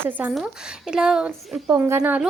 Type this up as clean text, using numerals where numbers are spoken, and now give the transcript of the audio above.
చేసేసాను. ఇలా పొంగనాలు.